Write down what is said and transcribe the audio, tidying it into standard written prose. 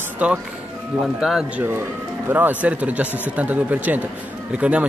Stock di vantaggio, però il Seritor è già sul 72%. Ricordiamoci.